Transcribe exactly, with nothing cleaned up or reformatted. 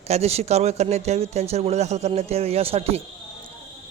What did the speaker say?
कायदेशीर कारवाई करण्यात यावी, त्यांच्यावर गुन्हे दाखल करण्यात यावे यासाठी.